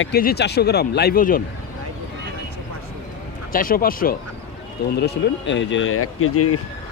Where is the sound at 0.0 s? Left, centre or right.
Left.